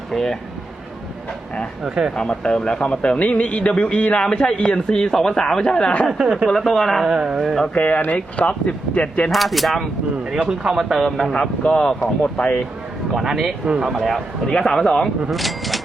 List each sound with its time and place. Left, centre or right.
0.1 s a man's voice: centre
1.8 s speech: centre
2.1 s a man's voice: centre
6.2 s speech: centre
6.6 s speech: centre
7.1 s speech: centre
7.7 s speech: left
9.3 s speech: centre
10.2 s speech: centre
11.2 s a man's voice: centre
13.1 s speech: centre
13.9 s speech: centre
14.4 s a man's voice: centre